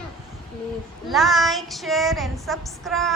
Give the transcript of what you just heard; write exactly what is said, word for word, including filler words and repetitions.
Like, share and subscribe.